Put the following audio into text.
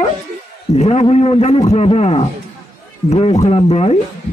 जागुरि अनजालु क्लाबा ड्र खालामबाय।